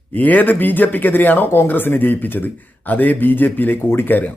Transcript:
ഏത് BJPക്കെതിരെയാണോ കോൺഗ്രസിനെ ജയിപ്പിച്ചത് അതേ BJPയിലേക്ക് ഓടിക്കയറുകയാണ്.